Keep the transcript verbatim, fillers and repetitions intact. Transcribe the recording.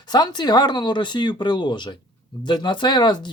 Санкції гарно на Росію приложать. Де- На цей раз.